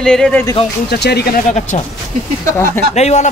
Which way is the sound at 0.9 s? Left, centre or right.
Left.